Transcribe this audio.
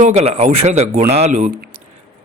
గల ఔషధ గుణాలు.